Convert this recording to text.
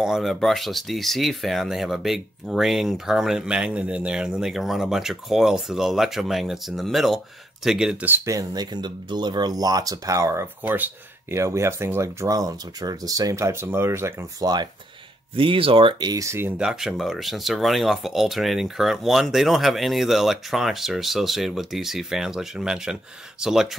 On a brushless DC fan, they have a big ring permanent magnet in there, and then they can run a bunch of coil through the electromagnets in the middle to get it to spin, and they can deliver lots of power. Of course, you know, we have things like drones, which are the same types of motors that can fly. These are AC induction motors. Since they're running off of alternating current, one, they don't have any of the electronics that are associated with DC fans, I should mention. So